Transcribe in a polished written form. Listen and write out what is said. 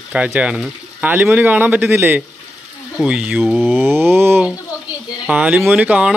കാഴ്ച കാണുന്നു. ആലിമോന് കാണാൻ പറ്റുന്നില്ലേ? അയ്യോ, ആലിമോന് കാണാൻ.